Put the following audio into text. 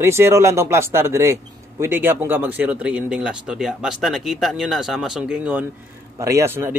30 lang tong plaster dire. Pwede gyapon ka mag 03 ending last to diya. Basta nakita niyo na sama song giingon, parehas na.